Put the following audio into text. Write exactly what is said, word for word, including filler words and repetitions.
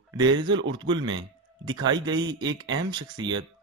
डेरिज़ुल Ertugrul में दिखाई गई एक अहम शख्सियत।